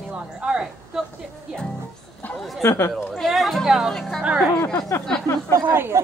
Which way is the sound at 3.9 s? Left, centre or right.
Centre.